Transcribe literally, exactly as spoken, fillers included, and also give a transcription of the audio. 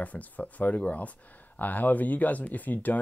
Reference photograph. Uh, however, you guys, if you don't